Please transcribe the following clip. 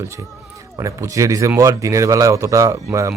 চলছে। মানে 25শে ডিসেম্বর দিনের বেলায় অতটা।